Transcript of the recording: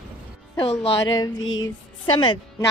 So a lot of these, some of, not